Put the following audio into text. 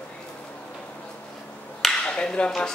Aprendre massa.